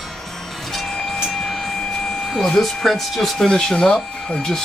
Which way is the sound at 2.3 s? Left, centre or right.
Centre.